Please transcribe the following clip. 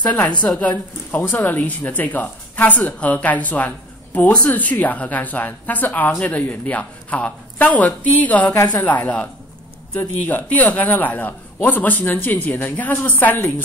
深蓝色跟红色的菱形的这个，它是核苷酸，不是去氧核苷酸，它是 RNA 的原料。好，当我第一个核苷酸来了，这第一个，第二个核苷酸来了，我怎么形成键结呢？你看它是不是三磷？